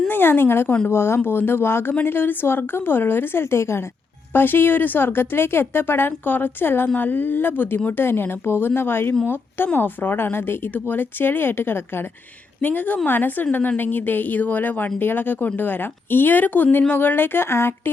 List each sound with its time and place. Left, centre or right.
0.1 s a woman's voice: left
4.3 s a woman's voice: left
12.6 s a woman's voice: left